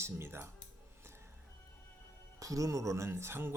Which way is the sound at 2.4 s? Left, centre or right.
Right.